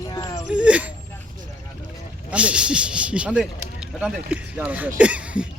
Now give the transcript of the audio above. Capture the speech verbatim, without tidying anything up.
টান দে, টান দে, টান দে, যা শেষ।